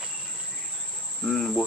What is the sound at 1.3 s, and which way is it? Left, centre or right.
Speech, centre.